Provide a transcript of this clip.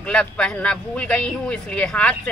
Gloves पहनना भूल गई हूँ, इसलिए हाथ से।